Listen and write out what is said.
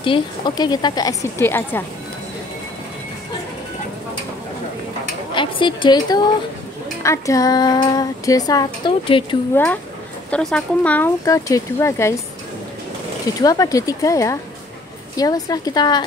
Jadi oke, kita ke exit D aja. Exit D itu ada D1, D2, terus aku mau ke D2 guys. D2 apa D3 ya? Ya wes lah, kita